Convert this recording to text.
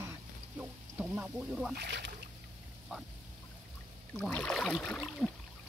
យោធំណាស់អូយរត់វ៉ាធំ។